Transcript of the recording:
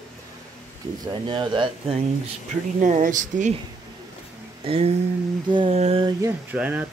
Because I know that thing's pretty nasty. And yeah, drying out.